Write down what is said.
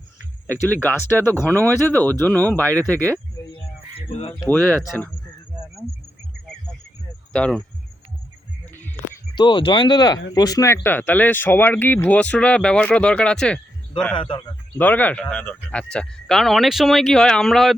Actually গাছটা এত ঘন হয়েছে তো, ওর জন্য বাইরে থেকে বোঝা যাচ্ছে না। দারুণ। তো জয়ন্ত দা, প্রশ্ন একটা, তাহলে সবার কি ভূঅস্ত্রটা ব্যবহার করা দরকার আছে? দরকার, দরকার। দরকার? হ্যাঁ, দরকার। আচ্ছা, কারণ অনেক সময় কি হয়, আমরা হয়তো